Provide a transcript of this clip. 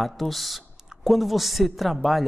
Atos. Quando você trabalha